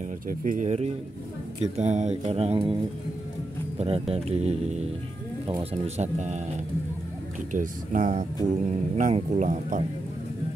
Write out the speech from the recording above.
Jevi Heri. Kita sekarang berada di kawasan wisata di Desa Nangkula Park.